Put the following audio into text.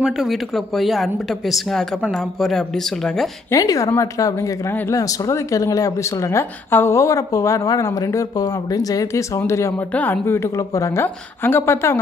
மட்டும் வீட்டுக்குள்ளே போய் அன்புகிட்ட பேசுங்க, அதுக்கப்புறம் நான் போகிறேன் அப்படின்னு சொல்கிறாங்க. ஏன்டி வரமாட்டா அப்படின்னு கேட்குறாங்க. இல்லை சொல்கிறத கேளுங்களே அப்படின்னு சொல்கிறாங்க. அவள் ஓவராக போவா, வா நம்ம ரெண்டு பேர் போவோம் அப்படின்னு ஜெயந்தி சௌந்தர்யா மட்டும் அன்பு வீட்டுக்குள்ளே போகிறாங்க. அங்கே பார்த்தா அவங்க